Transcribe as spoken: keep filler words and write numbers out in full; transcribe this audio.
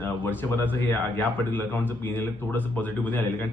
वर्षभराचं हे या पर्टिक्युलर अकाउंटचं P N L थोडंसं पॉझिटिव्हमध्ये आलेलं आहे, कारण.